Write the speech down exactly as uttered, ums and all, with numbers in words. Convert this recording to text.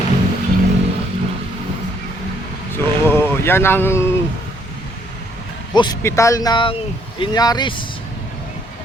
So, yan ang hospital ng Ynares.